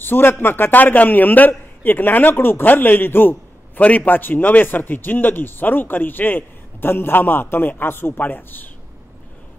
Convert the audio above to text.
સુરતમાં કતારગામની અંદર એક નાનકડું ઘર લઈ લીધું. ફરી પાછી નવેસરથી જિંદગી શરૂ કરી છે. ધંધામાં તમે આંસુ પાડ્યા છે.